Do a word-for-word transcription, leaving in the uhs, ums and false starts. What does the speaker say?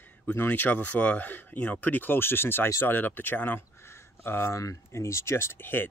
We've known each other for, you know, pretty close to since I started up the channel. Um, and he's just hit.